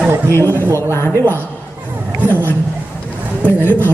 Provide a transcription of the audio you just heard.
โทษทีว่าเป็นห่วงหลานนี่หว่า พี่ละวัน เป็นอะไรหรือเปล่า